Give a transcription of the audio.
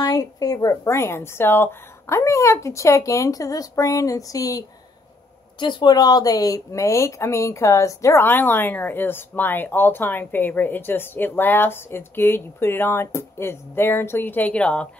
My favorite brand. So I may have to check into this brand and see just what all they make. I mean, because their eyeliner is my all-time favorite. It lasts. It's good. You put it on. It's there until you take it off.